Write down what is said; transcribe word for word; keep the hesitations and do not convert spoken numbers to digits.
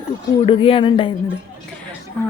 കൂടുകയാണ് ഉണ്ടായിരുന്നത്.